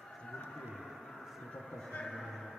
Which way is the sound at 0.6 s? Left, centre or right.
Centre.